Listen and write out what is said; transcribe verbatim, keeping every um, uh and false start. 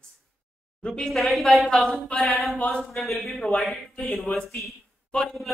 Rupees seventy five thousand per annum per student will be provided to the university for.